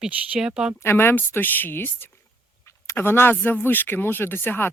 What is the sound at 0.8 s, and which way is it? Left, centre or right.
Speech, left.